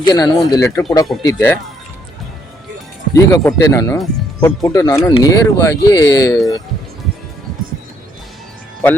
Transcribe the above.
ನಾನು ಒಂದು ಲೆಟ್ರ್ ಕೂಡ ಕೊಟ್ಟಿದ್ದೆ. ಈಗ ಕೊಟ್ಟೆ ನಾನು. ಕೊಟ್ಬಿಟ್ಟು ನಾನು ನೇರವಾಗಿ.